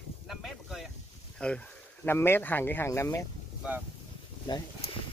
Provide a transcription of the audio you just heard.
5 mét một cây ạ. Ừ, 5 mét, hàng cái hàng 5 mét. Vâng. Đấy.